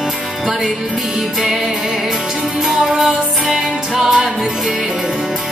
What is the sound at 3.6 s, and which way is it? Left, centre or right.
Music, centre.